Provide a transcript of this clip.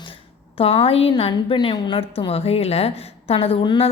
தாயின் அன்பினை உணர்த்தும் வகையில் தனது உன்னத.